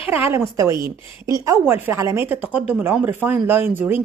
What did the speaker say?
على مستويين. الأول في علامات التقدم العمر، fine lines.